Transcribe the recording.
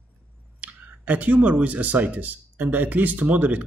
A tumor with ascites and at least moderate.